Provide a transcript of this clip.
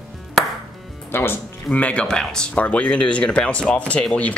That was mega bounce. All right, what you're gonna do is you're gonna bounce it off the table. You've